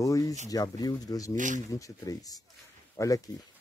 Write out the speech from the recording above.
2 de abril de 2023. Olha aqui.